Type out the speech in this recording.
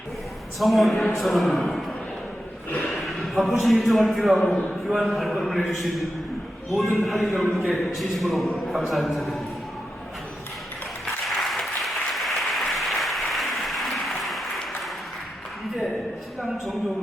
성혼 선언입니다. 바쁘신 일정을 뒤로하고 귀한 발걸음을 해주신 모든 하객 여러분께 진심으로 감사 인사드립니다. 이제 신랑 정조.